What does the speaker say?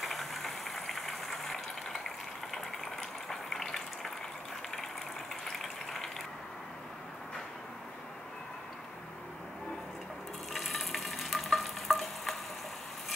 (no speech)